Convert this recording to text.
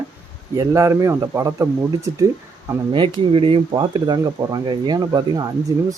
எல்லாருமே அந்த படத்தை முடிச்சுட்டு அந்த மேக்கிங் வீடியோயும் பார்த்துட்டு தாங்க போகிறாங்க. ஏன்னு பார்த்தீங்கன்னா 5 நிமிஷம்.